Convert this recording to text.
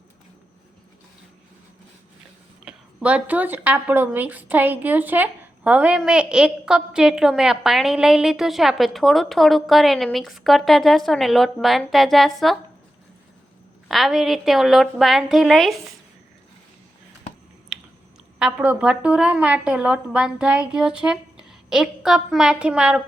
બધું જ આપણું મિક્સ થઈ ગયું છે. હવે મેં 1 કપ જેટલું મેં આ પાણી લઈ લીધું છે. આપણે થોડું થોડું કરીને મિક્સ કરતા જશો ને લોટ બાંધતા જશો. આવી રીતે હું લોટ બાંધી લઈશ. આપણો ભટુરા માટે લોટ બંધાઈ ગયો છે. 1 કપમાંથી મારું